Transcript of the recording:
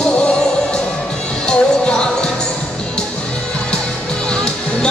Oh, Alex.